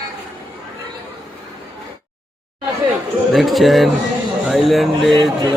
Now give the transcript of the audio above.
দেখছেন থাইল্যান্ডে।